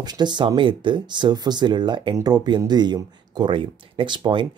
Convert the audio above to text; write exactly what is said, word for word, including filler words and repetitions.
സമയത്ത് സർഫസിലുള്ള എൻട്രോപ്പി എന്ത് ചെയ്യും? കുറയും. Next point.